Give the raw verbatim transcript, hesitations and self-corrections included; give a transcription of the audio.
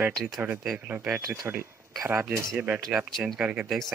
Battery थोड़ी देख लो, battery थोड़ी ख़राब जैसी है, बैटरी आप चेंज करके देख सकते।